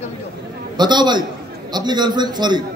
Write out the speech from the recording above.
बताओ भाई, अपनी गर्लफ्रेंड, सॉरी।